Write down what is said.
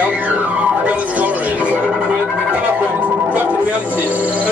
Tell stories, create realities, crafted realities.